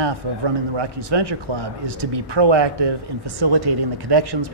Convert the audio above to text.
Of running the Rockies Venture Club is to be proactive in facilitating the connections.